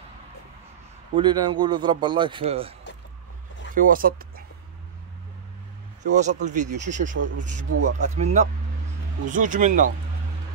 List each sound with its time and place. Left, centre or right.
1.1 s a man's voice: centre
3.7 s speech: right
6.1 s speech: right
7.2 s a man's voice: right
8.0 s a man's voice: right